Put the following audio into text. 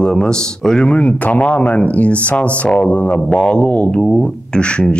Ölümün tamamen insan sağlığına bağlı olduğu düşüncesi.